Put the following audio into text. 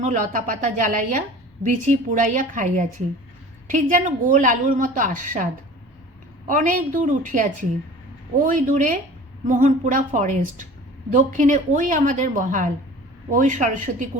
লতা পাতা জ্বালাইয়া বিচি পুড়াইয়া খাইয়াছি, ঠিক যেন গোল আলুর মতো আস্বাদ। অনেক দূর উঠিয়াছি, ওই দূরে মোহনপুরা ফরেস্ট, দক্ষিণে ওই আমাদের মহাল, ওই সরস্বতী।